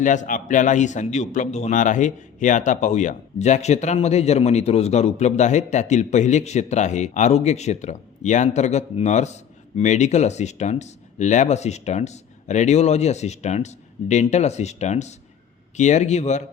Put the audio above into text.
असल्यास आपल्याला ही संधी उपलब्ध होणार आहे, हे आता पाहूया. ज्या क्षेत्रांमध्ये जर्मनीत रोजगार उपलब्ध आहेत, त्यातील पहिले क्षेत्र आहे आरोग्य क्षेत्र. या अंतर्गत nurse, medical assistants, lab assistants, radiology assistants, dental assistants, caregiver.